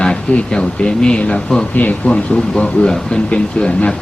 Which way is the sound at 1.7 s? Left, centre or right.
Left.